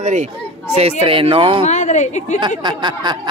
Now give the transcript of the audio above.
Se estrenó. Madre.